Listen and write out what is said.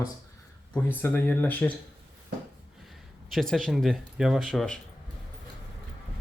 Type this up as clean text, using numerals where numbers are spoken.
Bu hissədə yerləşir. Keçək indi yavaş-yavaş.